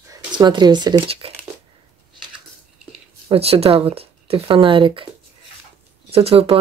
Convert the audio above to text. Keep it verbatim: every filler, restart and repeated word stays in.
Смотри, Василисочка. Вот сюда вот. Ты фонарик. Тут выполняешь.